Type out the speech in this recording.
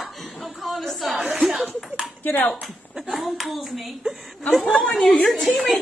I'm calling a sub. Let's go. Get out. No one pulls me. I'm pulling you. Your teammate.